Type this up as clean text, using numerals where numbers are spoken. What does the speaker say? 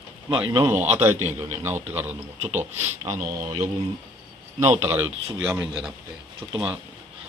まあ今も与えてんやけどね、治ってからでも、ちょっと、余分、治ったから言うとすぐやめんじゃなくて、ちょっとまあ、